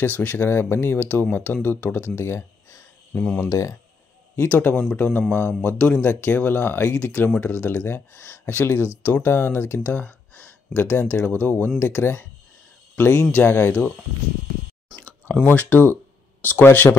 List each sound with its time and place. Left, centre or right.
0.0 s speech: left
3.1 s speech: centre
3.3 s speech: left
4.5 s speech: left
15.2 s speech: left